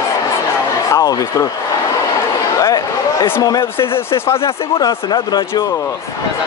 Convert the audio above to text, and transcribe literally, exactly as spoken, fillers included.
Alves. Alves. É, esse momento vocês, vocês fazem a segurança, né? Durante o...